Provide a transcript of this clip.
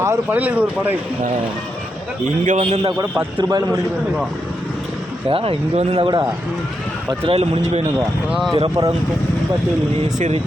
6 படையில் இது ஒரு படை. இங்கே வந்திருந்தா கூட 10 ரூபாயில முடிஞ்சு போயிருக்கும். இங்கே வந்திருந்தா கூட 10 ரூபாயில முடிஞ்சு போயிருக்கும். திருப்பரங்குன்றத்தில் நீ சிரி.